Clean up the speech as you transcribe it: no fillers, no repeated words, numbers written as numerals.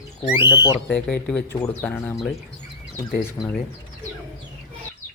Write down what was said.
കൂടിന്റെ പുറത്തേക്കായിട്ട് വെച്ച് കൊടുക്കാനാണ് നമ്മൾ ഉദ്ദേശിക്കുന്നത്.